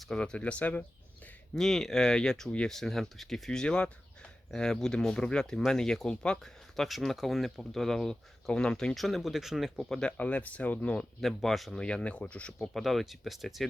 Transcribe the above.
Сказати для себе. Ні, я чув, є сингентовський фюзілат. Будемо обробляти. В мене є колпак, так, щоб на кавун не попадало. Кавунам то нічого не буде, якщо на них попаде, але все одно не бажано. Я не хочу, щоб попадали ці пестициди.